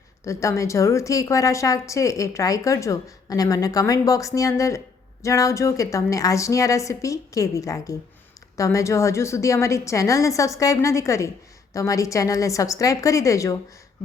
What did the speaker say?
તો તમે જરૂરથી એકવાર આ શાક છે એ ટ્રાય કરજો અને મને કમેન્ટ બોક્સની અંદર જણાવજો કે તમને આજની આ રેસીપી કેવી લાગી. તમે જો હજુ સુધી અમારી ચેનલને સબસ્ક્રાઈબ નથી કરી તો અમારી ચેનલને સબસ્ક્રાઈબ કરી દેજો.